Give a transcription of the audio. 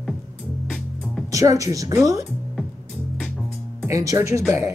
Church is good and church is bad.